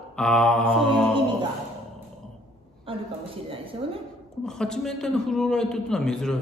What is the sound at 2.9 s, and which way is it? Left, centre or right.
Speech, centre.